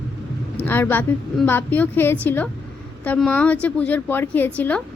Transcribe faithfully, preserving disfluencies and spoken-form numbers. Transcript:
আর বাপি বাপিও খেয়েছিল, তার মা হচ্ছে পুজোর পর খেয়েছিল।